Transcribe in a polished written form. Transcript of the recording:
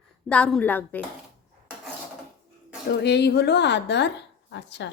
দারুণ লাগবে। তো এই হলো আদার আচার।